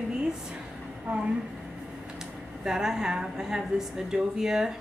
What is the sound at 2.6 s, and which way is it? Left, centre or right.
A woman's voice, centre.